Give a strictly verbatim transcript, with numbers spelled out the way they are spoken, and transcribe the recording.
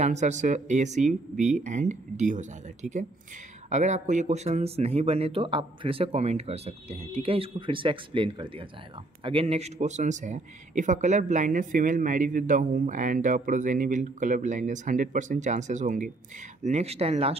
Answer A C B and D हो जाएगा, ठीक है। अगर आपको ये क्वेश्चंस नहीं बने तो आप फिर से कमेंट कर सकते हैं, ठीक है, इसको फिर से एक्सप्लेन कर दिया जाएगा। Again next question है, if a colour blindness female marry with the whom and progeny will colour blindness, hundred percent chances होंगे। Next and last.